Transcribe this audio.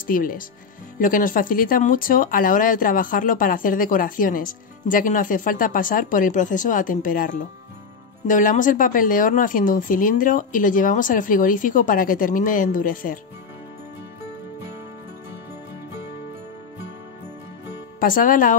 Lo que nos facilita mucho a la hora de trabajarlo para hacer decoraciones, ya que no hace falta pasar por el proceso de atemperarlo. Doblamos el papel de horno haciendo un cilindro y lo llevamos al frigorífico para que termine de endurecer. Pasada la